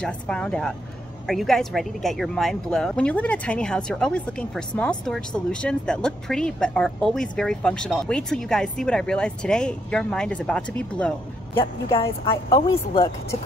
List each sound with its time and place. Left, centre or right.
0.0 s a woman's voice: centre